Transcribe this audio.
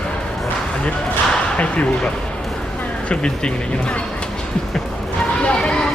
อันนี้ให้ feel แบบเครื่องบินจริงอะไรอย่างเงี้ยเนาะ เดี๋ยวเป็น